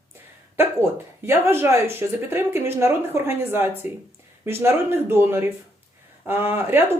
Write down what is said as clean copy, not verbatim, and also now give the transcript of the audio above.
Так от, я вважаю, що за підтримки міжнародних організацій, міжнародних донорів, ряду